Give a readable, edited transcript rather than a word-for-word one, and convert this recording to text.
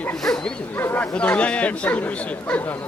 Nie wiecie, Będą jaja jak skurwysyn.